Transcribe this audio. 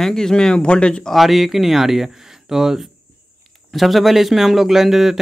हैं कि इसमें वोल्टेज आ रही है कि नहीं आ रही है। तो सबसे पहले इसमें हम लोग लाइन दे देते।